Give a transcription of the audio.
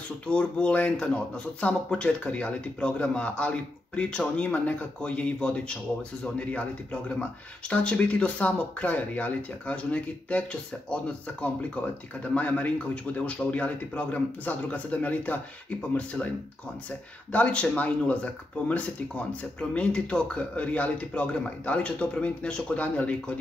Su turbulentan odnos od samog početka reality programa, ali priča o njima nekako je i vodeća u ovoj sezoni reality programa. Šta će biti do samog kraja realitija? Kažu neki, tek će se odnos zakomplikovati kada Maja Marinković bude ušla u reality program Zadruga 7 elita i pomrsila im konce. Da li će Majin ulazak pomrsiti konce, promijeniti tok reality programa i da li će to promijeniti nešto kod Anele i kod